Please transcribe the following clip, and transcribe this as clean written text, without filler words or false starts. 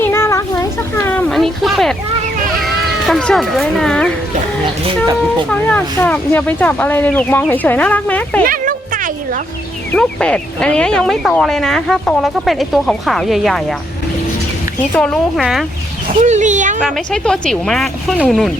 น่ารักไหมชะครามอันนี้คือเป็ด จับจับด้วยนะ จับเนี่ยนี่จับลูกกรง เขาอยากจับอย่าไปจับอะไรเลยลูกมองเฉยๆน่ารักไหมเป็ด นั่นลูกไก่เหรอ ลูกเป็ด อันนี้ยังไม่โตเลยนะ ถ้าโตแล้วก็เป็นไอตัวขาวๆใหญ่ๆอ่ะ นี่ตัวลูกนะ คุณเลี้ยง แต่ไม่ใช่ตัวจิ๋วมากหนูหนุน